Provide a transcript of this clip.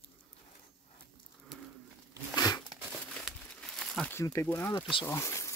Aqui não pegou nada, pessoal.